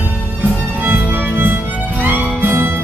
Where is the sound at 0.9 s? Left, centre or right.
Right.